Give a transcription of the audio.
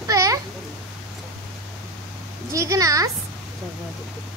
Jignas.